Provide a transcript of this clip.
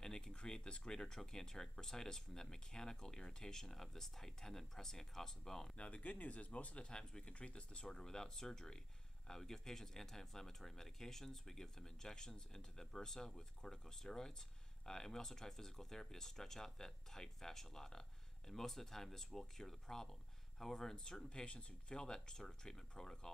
And it can create this greater trochanteric bursitis from that mechanical irritation of this tight tendon pressing across the bone. Now, the good news is most of the times we can treat this disorder without surgery. We give patients anti-inflammatory medications, we give them injections into the bursa with corticosteroids, and we also try physical therapy to stretch out that tight fascia lata. And most of the time this will cure the problem. However, in certain patients who fail that sort of treatment protocol,